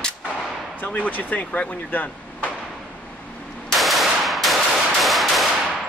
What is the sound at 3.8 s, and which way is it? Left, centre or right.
Gunshot, centre.